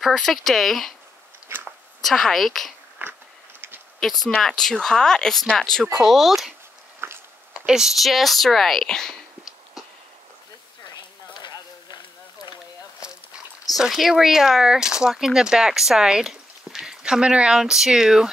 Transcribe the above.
Perfect day to hike. It's not too hot, it's not too cold. It's just right. So here we are walking the backside, coming around to